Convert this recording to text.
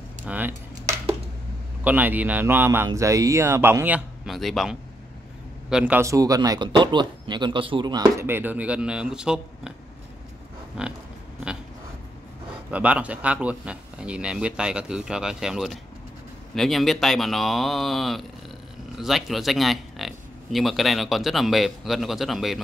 Đấy. Con này thì là loa màng giấy bóng nhá, màng giấy bóng. Gân cao su, gân này còn tốt luôn. Nhá, gân cao su lúc nào sẽ bền hơn cái gân mút xốp. Đấy. Đấy. Và bát nó sẽ khác luôn này, nhìn em biết tay các thứ cho các anh xem luôn này. Nếu như em biết tay mà nó rách thì nó rách ngay. Đấy. Nhưng mà cái này nó còn rất là mềm, gân nó còn rất là mềm.